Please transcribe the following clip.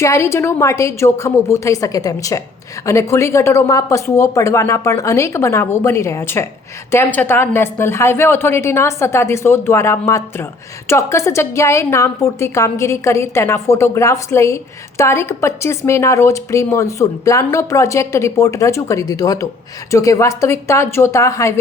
શહેરીજનો માટે જોખમ ઊભું થઈ શકે તેમ છે અને ખુલ્લી ગટરોમાં પશુઓ પડવાના પણ અનેક બનાવો બની રહ્યા છે. તેમ છતાં નેશનલ હાઈવે ઓથોરિટીના સત્તાધીશો દ્વારા માત્ર ચોક્કસ જગ્યાએ નામ પૂરતી કામગીરી કરી તેના ફોટોગ્રાફ્સ લઈ તારીખ 25 મેના રોજ પ્રી મોન્સૂન પ્લાનનો પ્રોજેક્ટ રિપોર્ટ રજૂ કરી દીધો હતો. જો કે વાસ્તવિકતા જોતા હાઈવે